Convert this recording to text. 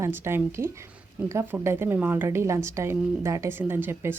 Lunch టైంకి. ఇంకా food అయితే మేము already lunch time దాటేసిందని చెప్పేసి.